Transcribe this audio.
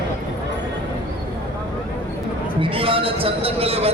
പിടിയാന ചന്തങ്ങളെ.